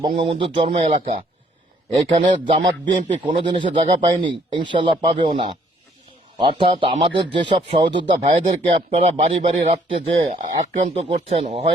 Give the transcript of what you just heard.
বঙ্গবন্ধুর জন্ম এলাকা। এখানে জামাত বিএনপি কোনোদিন এসে জায়গা পায়নি, ইনশাল্লাহ পাবেও না। অর্থাৎ আমাদের যেসব সহযোদ্ধা ভাইদেরকে আপনারা বাড়ি বাড়ি রাত্রে যে আক্রান্ত করছেন, হয়।